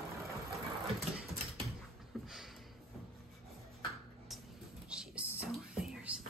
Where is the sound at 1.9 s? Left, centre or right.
Centre.